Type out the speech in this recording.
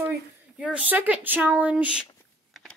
Your second challenge.